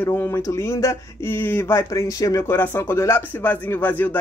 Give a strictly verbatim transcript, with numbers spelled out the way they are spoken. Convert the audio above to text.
Um, muito linda, e vai preencher meu coração quando eu olhar para esse vasinho vazio.